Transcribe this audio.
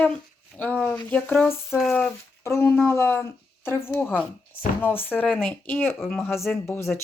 Якраз пролунала тривога, сигнал сирени, і магазин був зачинений.